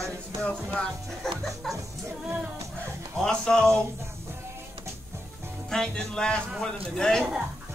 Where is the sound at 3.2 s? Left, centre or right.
Centre.